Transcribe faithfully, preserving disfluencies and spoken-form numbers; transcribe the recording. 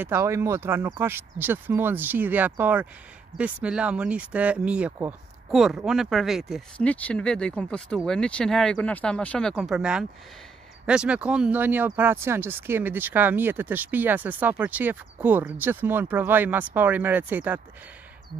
Oj motra, nuk është gjithmonë zgjidhja e parë bismillah më nis te mjeku. Kurr, unë për veti, njëqind video i kom postue, njëqind herë i kom ndoshta ma shumë e kom përmend, veç me konë në një operacion që s'kemi diçka mjete të shtëpia, se sa për qef, kurr, gjithmonë provoj mas pari me recetat.